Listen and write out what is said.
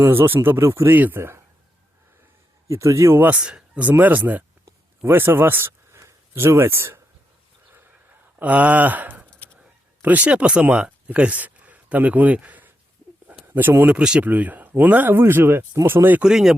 Зовсім добре вкриєте. І тоді у вас змерзне весь у вас живець. А прищепа сама, якась там, як вони, на чому вони прищеплюють, вона виживе, тому що в неї коріння.